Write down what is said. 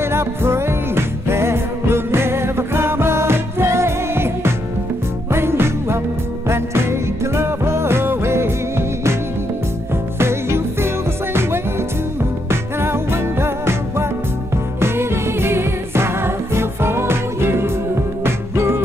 I pray there will never come a day when you up and take your love away. Say you feel the same way too, and I wonder what it is I feel for you.